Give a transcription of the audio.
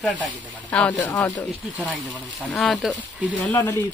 Different ಆಗಿದೆ madam. ಹೌದು ಹೌದು. ಎಷ್ಟು ಚೆನ್ನಾಗಿದೆ ಮೇಡಮ್. ಹೌದು. ಇದು ಎಲ್ಲನಲ್ಲಿ.